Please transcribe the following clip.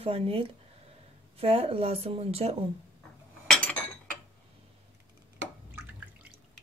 Vanil və lazımınca un.